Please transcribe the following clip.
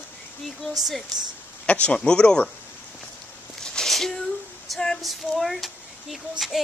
equals 6. Excellent. Move it over. 2 times 4 equals 8.